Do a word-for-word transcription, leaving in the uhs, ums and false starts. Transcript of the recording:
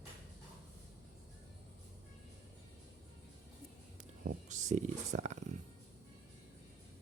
หกสี่สาม